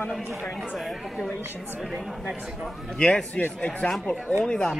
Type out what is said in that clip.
One of different populations within Mexico. Yes. Example, only the